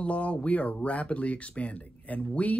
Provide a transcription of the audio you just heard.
Law, we are rapidly expanding, and we